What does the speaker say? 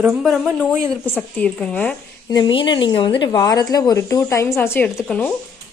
ரொம்ப ரொம்ப நோய் எதிர்ப்பு சக்தி இருக்குங்க. இந்த மீனை நீங்கள் வந்துட்டு வாரத்தில் ஒரு 2 டைம்ஸ் ஆச்சும் எடுத்துக்கணும்.